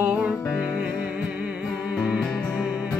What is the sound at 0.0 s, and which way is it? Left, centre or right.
Music, centre.